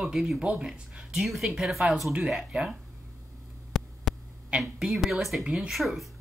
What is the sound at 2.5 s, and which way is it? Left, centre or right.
Speech, centre.